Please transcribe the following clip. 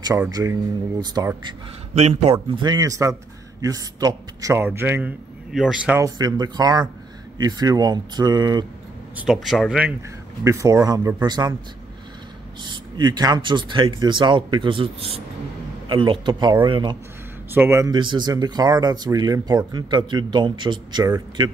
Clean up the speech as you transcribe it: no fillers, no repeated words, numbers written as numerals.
Charging will start. The important thing is that you stop charging yourself in the car if you want to stop charging before 100%. You can't just take this out because it's a lot of power. So when this is in the car, that's really important that you don't just jerk it.